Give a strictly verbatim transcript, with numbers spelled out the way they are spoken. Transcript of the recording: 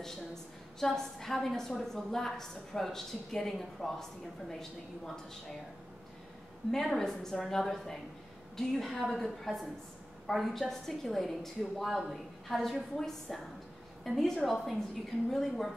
Just having a sort of relaxed approach to getting across the information that you want to share. Mannerisms are another thing. Do you have a good presence? Are you gesticulating too wildly? How does your voice sound? And these are all things that you can really work